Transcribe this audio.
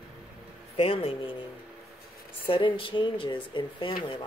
Family meaning. Sudden changes in family life.